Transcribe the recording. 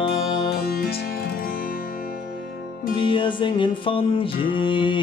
Wir singen von